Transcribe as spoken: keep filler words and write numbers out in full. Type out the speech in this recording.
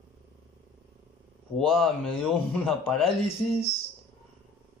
Jugaba, me dio una parálisis.